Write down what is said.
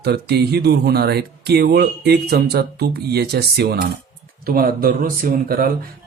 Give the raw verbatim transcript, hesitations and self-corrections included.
तर तेही दूर होणार आहेत केवळ एक चमचा तूप याच्या सेवनानं. तुम्हाला दररोज सेवन कराल.